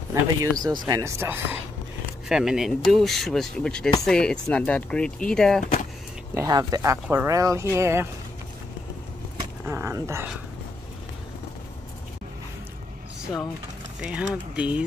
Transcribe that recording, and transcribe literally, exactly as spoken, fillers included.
Never use those kind of stuff. Feminine douche, which, which they say it's not that great either. They have the Aquarelle here, and so they have these.